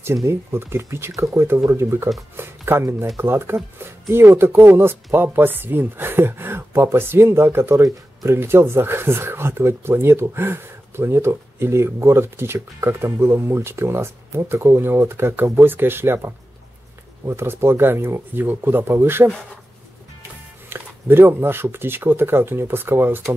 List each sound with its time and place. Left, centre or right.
0.0 s speech: right
20.7 s speech: right